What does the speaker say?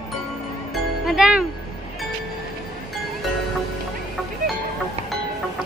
Madam.